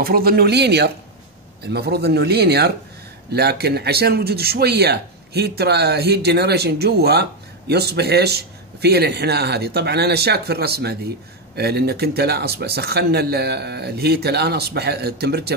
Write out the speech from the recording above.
المفروض انه linear، المفروض انه linear، لكن عشان وجود شوية heat generation جوا يصبح إيش؟ في الانحناء هذه. طبعا أنا شاك في الرسمة ذي، لأنك انت لا أصبح سخنا ال heat، الآن أصبح ال temperature.